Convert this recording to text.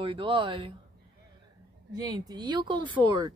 Olha. Gente, e o conforto?